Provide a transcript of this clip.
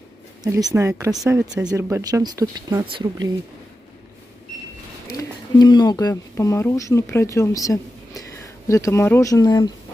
Лесная красавица, Азербайджан, 115 рублей. Немного по мороженому пройдемся. Вот это мороженое.